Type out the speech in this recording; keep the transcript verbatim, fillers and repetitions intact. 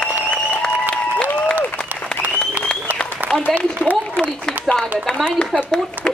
Und wenn ich Drogenpolitik sage, dann meine ich Verbotspolitik.